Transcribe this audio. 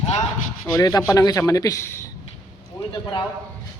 Ha? Ulitan pa ng isa, manipis. Ulit na pa raw.